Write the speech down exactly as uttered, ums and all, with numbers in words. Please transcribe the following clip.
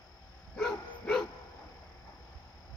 (no speech)